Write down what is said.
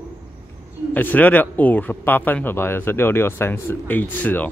16点58分，所发的是6634A 次哦。